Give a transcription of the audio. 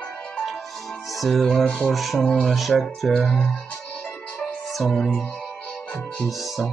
Se raccrochant à chaque cœur, son lit puissant.